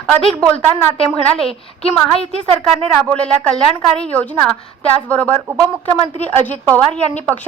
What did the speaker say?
अधिक बोलताना ते म्हणाले की महायुती सरकारने राबवलेल्या कल्याणकारी योजना, त्याचबरोबर उपमुख्यमंत्री अजित पवार यांनी पक्ष.